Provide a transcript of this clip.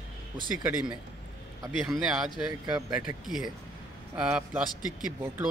उसी कड़ी में अभी हमने आज एक बैठक की है। प्लास्टिक की बोतलों।